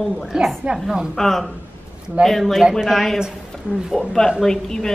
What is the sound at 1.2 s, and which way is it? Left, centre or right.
A woman's voice, centre.